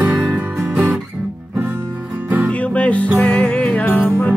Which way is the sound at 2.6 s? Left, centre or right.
Left.